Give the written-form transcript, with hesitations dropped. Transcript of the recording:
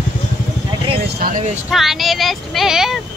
Thane waste में है।